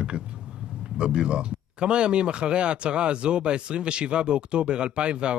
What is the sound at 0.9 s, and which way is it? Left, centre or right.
Speech, right.